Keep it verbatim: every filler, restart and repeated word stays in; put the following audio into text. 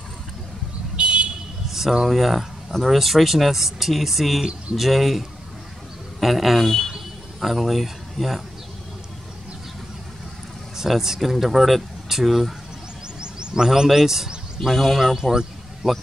So yeah, and the registration is T C J N N, I believe. Yeah. So it's getting diverted to my home base, my home airport.